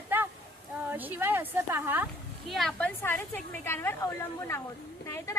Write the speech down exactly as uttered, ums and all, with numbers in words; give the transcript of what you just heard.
आता अ, शिवाय असं पहा की आपण सारेच एकमेकांवर अवलंबून आहोत, नाहीतर.